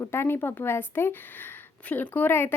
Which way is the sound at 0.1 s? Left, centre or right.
Left.